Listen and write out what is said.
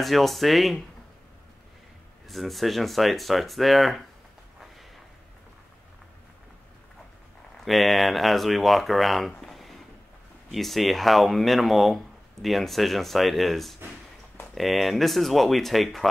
As you'll see, his incision site starts there. And as we walk around, you see how minimal the incision site is. And this is what we take pride.